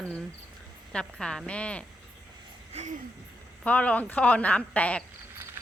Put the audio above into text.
จับขาแม่ พ่อลองท่อน้ำแตก